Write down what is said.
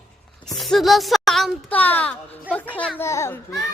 Sıla Santa. Bakalım.